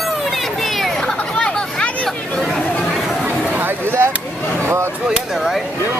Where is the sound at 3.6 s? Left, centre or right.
Right.